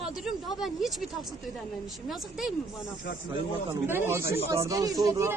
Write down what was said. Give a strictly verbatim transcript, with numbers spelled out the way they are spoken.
Kaldırıyorum, daha ben hiçbir taksit ödememişim. Yazık değil mi bana? Sayın Bakanım, bu Benim eşim artışlardan asgari sonra ücretiyle.